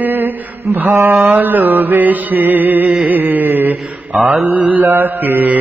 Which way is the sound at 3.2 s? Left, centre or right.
Right.